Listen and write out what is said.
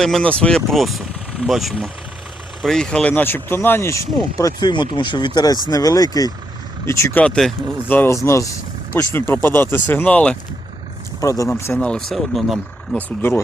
Ми на своє просо бачимо. Приїхали начебто на ніч, ну, працюємо, тому що вітерець невеликий і чекати зараз у нас почнуть пропадати сигнали. Правда, нам сигнали все одно, у нас тут дороги.